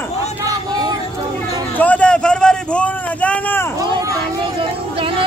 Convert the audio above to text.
14 फरवरी भूल न जाना।